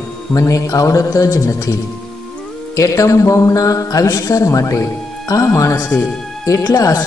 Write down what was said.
મને આવડત જ નથી. એટમ બોમ્બના આવિષ્કાર માટે આ માણસે એટલા